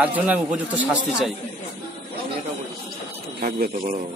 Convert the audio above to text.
তার জন্য আমি উপযুক্ত শাস্তি চাই। থাকবে তো বড়।